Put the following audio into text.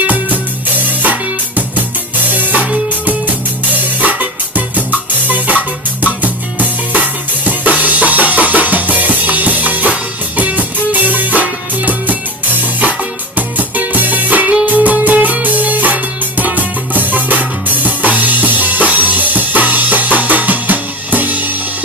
(no speech)